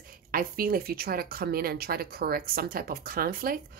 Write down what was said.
I feel if you try to come in and try to correct some type of conflict